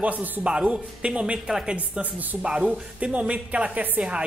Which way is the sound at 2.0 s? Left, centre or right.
Right.